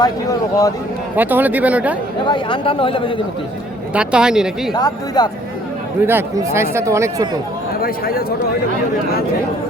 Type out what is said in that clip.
ভাই কি করবো খাওয়া দি। কত হলে দিবেন ওটা? এ ভাই 58 হইলে বেশি দিব। দাঁত তো হয়নি নাকি? দাঁত দুই দাঁত। দুই দাঁত, কিন্তু সাইজটা তো অনেক ছোট। হ্যাঁ ভাই, সাইজে ছোট হইলে কি হবে?